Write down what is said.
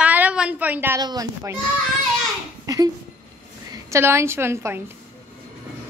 Aarav 1 point, Aarav 1 point. चलो अंश 1 point.